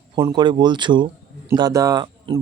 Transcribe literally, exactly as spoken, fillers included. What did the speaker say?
Phone করে বলছো, দাদা।